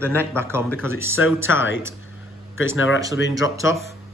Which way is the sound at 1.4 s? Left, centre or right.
Left.